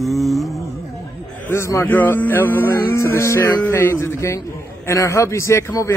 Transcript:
This is my girl Evelyn to the champagne to the king. And her hubby's here. Come over here.